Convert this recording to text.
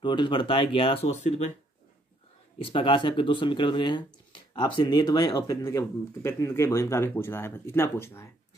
Total पड़ता है 1180 रुपये। इस प्रकार से आपके दो समीकरण बन गए हैं। आपसे नेत व्यय और प्रतिदिन के भोजन का भी पूछ रहा है, बस इतना पूछ रहा है।